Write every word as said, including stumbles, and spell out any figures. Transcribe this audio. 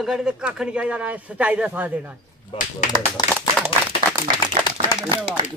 ते कक्ख नहीं चाहिदा ना, सच्चाई दा साथ देना। बस बस।